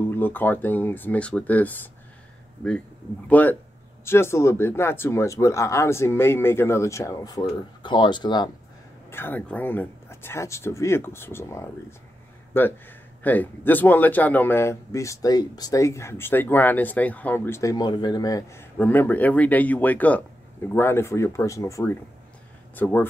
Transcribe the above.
Little car things mixed with this, but just a little bit, not too much. But I honestly may make another channel for cars because I'm kind of grown and attached to vehicles for some odd reason. But hey, just want to let y'all know, man, stay grinding, stay hungry, stay motivated, man. Remember, every day you wake up, you're grinding for your personal freedom to work.